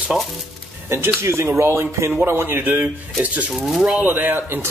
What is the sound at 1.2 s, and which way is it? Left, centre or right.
Speech, right.